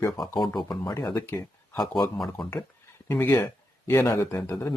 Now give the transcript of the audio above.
EPF account open ಮಾಡಿ ಅದಕ್ಕೆ ಹಾಕುವಾಗ ಮಾಡ್ಕೊಂಡ್ರೆ ನಿಮಗೆ ಏನಾಗುತ್ತೆ ಅಂತಂದ್ರೆ.